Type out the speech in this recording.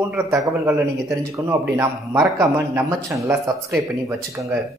போன்ற தகவல்களை நீங்கள் தெரிஞ்சுக்கணும் அப்படின்னா மறக்காமல் நம்ம சேனலை சப்ஸ்கிரைப் பண்ணி வச்சுக்கோங்க.